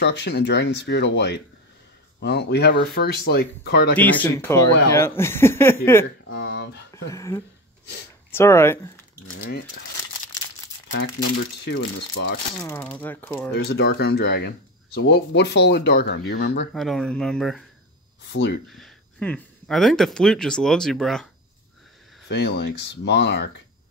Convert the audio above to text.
Destruction and Dragon Spirit of White. Well, we have our first like card I can actually pull out here. It's all right. All right. Pack number 2 in this box. Oh, that card. There's a Dark Arm Dragon. So what followed Dark Arm? Do you remember? I don't remember. Flute. I think the flute just loves you, bro. Phalanx, Monarch.